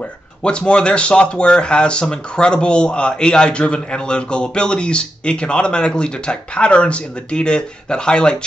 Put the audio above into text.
What's more, their software has some incredible AI-driven analytical abilities. It can automatically detect patterns in the data that highlight